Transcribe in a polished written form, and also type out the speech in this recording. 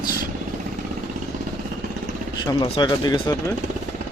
সন্ধ্যা 6টার দিকে ছাড়বে।